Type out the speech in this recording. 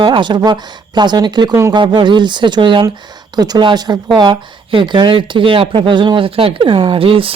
আসার পর প্লাস এখানে ক্লিক করুন, করার পর রিলসে চলে যান। তো চলে আসার পর এই গ্যালারি থেকে আপনার পছন্দ মতো একটা রিলস।